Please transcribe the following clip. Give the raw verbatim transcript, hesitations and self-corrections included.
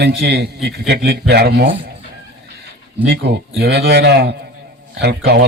నుంచి ఈ cricket league ప్రారంభం. మీకు ఏ విధమైన హెల్ప్ కావాలి?